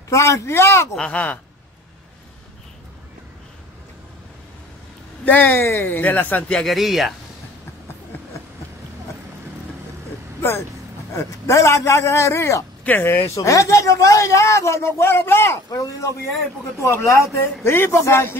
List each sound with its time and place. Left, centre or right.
0.1 s speech: left
0.9 s speech: centre
5.2 s speech: left
6.6 s speech: centre
11.2 s a man's voice: left
12.8 s speech: left
15.7 s speech: left
16.8 s speech: left